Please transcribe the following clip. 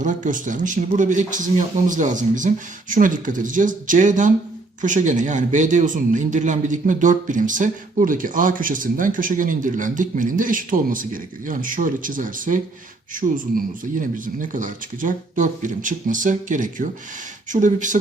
Göstermiş. Şimdi burada bir ek çizim yapmamız lazım bizim. Şuna dikkat edeceğiz. C'den köşegene, yani BD uzunluğuna indirilen bir dikme 4 birimse buradaki A köşesinden köşegene indirilen dikmenin de eşit olması gerekiyor. Yani şöyle çizersek şu uzunluğumuzda yine bizim ne kadar çıkacak? 4 birim çıkması gerekiyor. Şurada bir